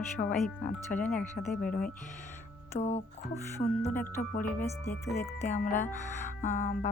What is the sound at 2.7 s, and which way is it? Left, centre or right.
Speech, left.